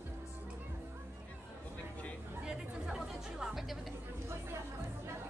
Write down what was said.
Já teď jsem se otočila. Pojďte, pojďte.